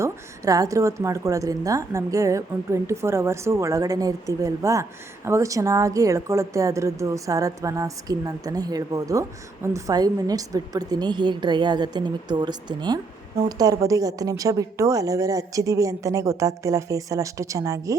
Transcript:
ರಾತ್ರಿ ಹೊತ್ತು ಮಾಡ್ಕೊಳ್ಳೋದ್ರಿಂದ ನಮಗೆ ಒಂದು 24 ಅವರ್ಸು ಒಳಗಡೆನೇ ಇರ್ತೀವಿ ಅಲ್ವಾ, ಆವಾಗ ಚೆನ್ನಾಗಿ ಎಳ್ಕೊಳ್ಳುತ್ತೆ ಅದರದ್ದು ಸಾರತ್ವನ ಸ್ಕಿನ್ ಅಂತಲೇ ಹೇಳ್ಬೋದು. ಒಂದು 5 ಮಿನಿಟ್ಸ್ ಬಿಟ್ಬಿಡ್ತೀನಿ, ಹೇಗೆ ಡ್ರೈ ಆಗುತ್ತೆ ನಿಮಗೆ ತೋರಿಸ್ತೀನಿ. ನೋಡ್ತಾ ಇರ್ಬೋದು, ಈಗ 10 ನಿಮಿಷ ಬಿಟ್ಟು ಅಲೋವೆರಾ ಹಚ್ಚಿದ್ದೀವಿ ಅಂತಲೇ ಗೊತ್ತಾಗ್ತಿಲ್ಲ ಫೇಸಲ್ಲಿ, ಅಷ್ಟು ಚೆನ್ನಾಗಿ.